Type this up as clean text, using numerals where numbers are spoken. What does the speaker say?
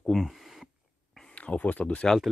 Acum au fost aduse altele.